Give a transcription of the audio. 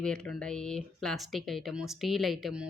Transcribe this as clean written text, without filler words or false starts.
వేర్లు ఉన్నాయి, plastic item, steel item.